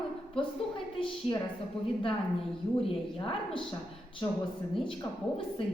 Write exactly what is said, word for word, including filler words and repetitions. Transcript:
Послухайте ще раз оповідання Юрія Ярмиша «Чого синичка повеселіла».